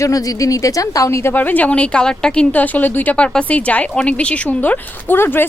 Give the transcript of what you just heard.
জন্য যদি নিতে চান তাও নিতে পারবেন। যেমন এই কালারটা কিন্তু আসলে দুইটা পারপাসেই যায়, অনেক বেশি সুন্দর। পুরো ড্রেস।